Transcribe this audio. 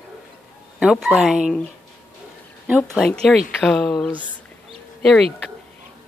No playing. No playing. There he goes. There he goes.